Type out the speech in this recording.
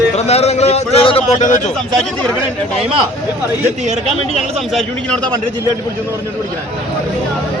ഇത്ര നേരം നിങ്ങൾ ചെയ്തൊക്കെ പോട്ടെ വെച്ചു. സംസാരിച്ച് തീർക്കണ ടൈമാ ഇത്. തീർക്കാൻ വേണ്ടി ഞങ്ങൾ സംസാരിച്ചുകൊണ്ടിരിക്കുന്നിടത്താ വണ്ടിയുടെ ജില്ല പൊളിച്ചെന്ന് പറഞ്ഞിട്ട് വിളിക്കണേ.